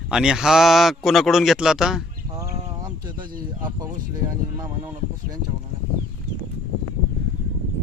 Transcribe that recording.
आणि हा कोणाकडून घेतला आता? हा आमच्या दाजी आप्पा भोसले आणि मामा नवनाथ भोसले यांच्याकडून घेतला.